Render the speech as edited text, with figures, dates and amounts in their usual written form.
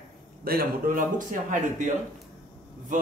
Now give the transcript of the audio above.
Đây là một đôi loa bookshelf hai đường tiếng.